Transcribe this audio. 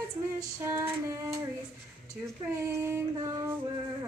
Missionaries to bring the word.